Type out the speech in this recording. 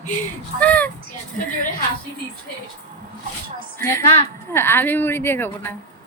আমি মুড়ি দিয়ে খাবো না।